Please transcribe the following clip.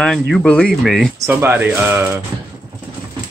You believe me. Somebody.